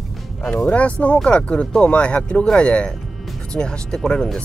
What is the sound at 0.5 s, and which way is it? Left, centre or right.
Speech, left.